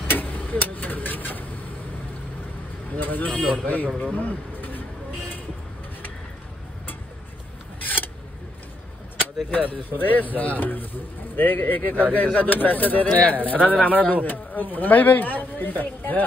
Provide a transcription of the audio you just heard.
देखिए सुरेश, देख एक एक करके इनका जो पैसे दे रहे हैं। हमारा दो भाई भाई।